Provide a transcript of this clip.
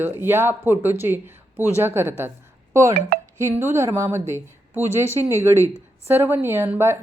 या फोटोची पूजा करतात. पण हिंदू धर्मामध्ये पूजेशी निगडीत सर्व.